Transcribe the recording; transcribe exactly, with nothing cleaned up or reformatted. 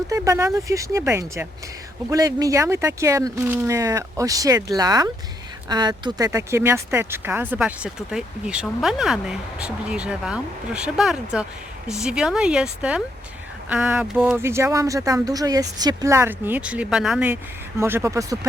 Tutaj bananów już nie będzie. W ogóle mijamy takie mm, osiedla, a tutaj takie miasteczka. Zobaczcie, tutaj wiszą banany. Przybliżę Wam, proszę bardzo. Zdziwiona jestem, a, bo widziałam, że tam dużo jest cieplarni, czyli banany może po prostu.